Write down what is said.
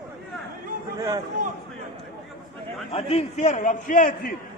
Один серый, вообще один.